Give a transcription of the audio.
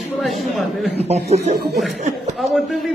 Până la jumate. Am întâlnit.